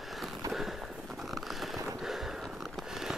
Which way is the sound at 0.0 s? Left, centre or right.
Centre.